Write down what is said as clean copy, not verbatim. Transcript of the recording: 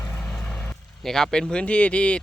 นี่ครับเป็นพื้นที่ที่